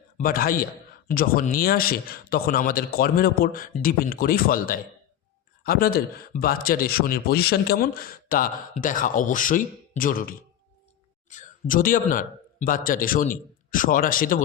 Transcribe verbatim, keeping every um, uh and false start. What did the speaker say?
বা ঢাইয়া যখন নিয়ে আসে তখন আমাদের কর্মের ওপর ডিপেন্ড করেই ফল দেয়। আপনাদের বাচ্চাদের শনির পজিশন কেমন তা দেখা অবশ্যই জরুরি। যদি আপনার বাচ্চাটি শনি স্বরাশিতে।